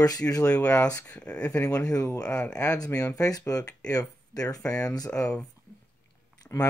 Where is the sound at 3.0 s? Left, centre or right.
Left.